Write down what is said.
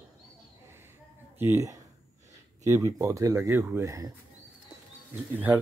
के भी पौधे लगे हुए हैं। इधर।